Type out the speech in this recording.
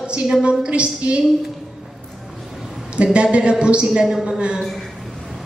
Sina Ma'am Christine, nagdadala po sila ng mga